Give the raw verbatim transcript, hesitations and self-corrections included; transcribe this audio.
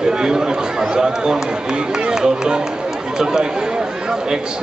Θερίου με τους Ματζάκο, Νετή, Ζώτο, Μητσοτάκη. έξι.